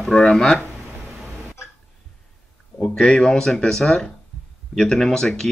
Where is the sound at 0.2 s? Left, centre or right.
Centre.